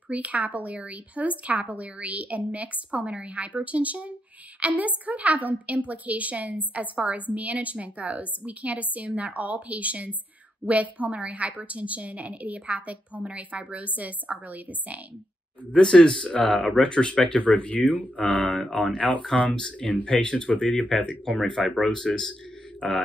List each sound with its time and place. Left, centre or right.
0.1 s a woman's voice: right
15.8 s speech: centre
16.3 s speech: left
17.5 s speech: left
21.4 s speech: centre